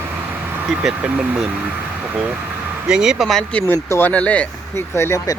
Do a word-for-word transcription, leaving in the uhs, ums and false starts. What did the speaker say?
ขี้เป็ดเป็นหมื่นๆโอ้โห อย่างนี้ประมาณกี่หมื่นตัวนะเล่ที่เคยเลี้ยงเป็ด